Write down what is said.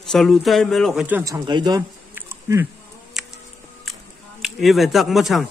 Salu tai me lo ka chuan chang kai don. I ve tak mo chang.